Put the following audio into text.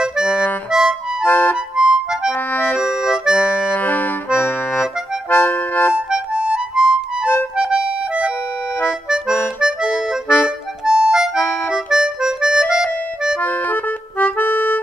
(no speech)